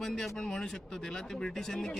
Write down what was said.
बंदी आपण म्हणू शकतो त्याला, ते ब्रिटिशांनी.